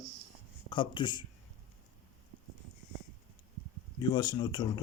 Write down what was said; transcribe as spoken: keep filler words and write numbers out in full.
Kaktüs yuvasına oturdu.